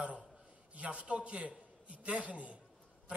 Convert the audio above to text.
Γι' αυτό και η τέχνη.